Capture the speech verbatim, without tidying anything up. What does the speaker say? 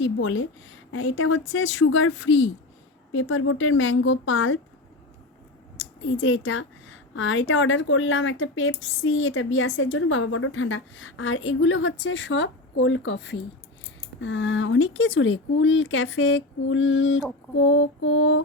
বলে। এটা হচ্ছে sugar free paper বোটের ম্যাঙ্গো পাল্প, এই যে এটা। আর এটা অর্ডার করলাম একটা পেপসি, এটা বিয়াসের জন্য, বাবা বড্ড ঠান্ডা। আর এগুলো হচ্ছে সব কোল্ড কফি, অনেক কিছু রে, কুল ক্যাফে, কুল কোকো।